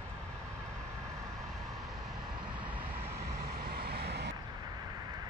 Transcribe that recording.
(no speech)